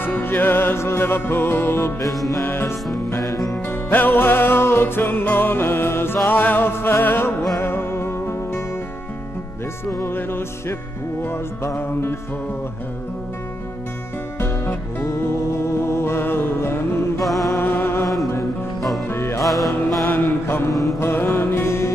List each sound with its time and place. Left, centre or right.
0.0 s music: left
3.2 s music: left
3.6 s music: left
9.8 s music: left
10.1 s music: left
14.4 s music: left
17.2 s music: centre
17.6 s music: left
18.0 s music: centre
19.0 s music: left
19.4 s music: centre
20.1 s mantra: left
21.0 s music: left